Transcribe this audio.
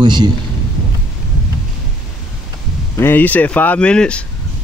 Bullshit. Man, you said 5 minutes?